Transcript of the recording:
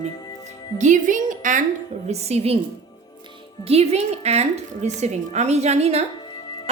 Giving and receiving, giving and receiving. আমি জানি না।